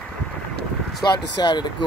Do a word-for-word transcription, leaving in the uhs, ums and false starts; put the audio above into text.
So I decided to go.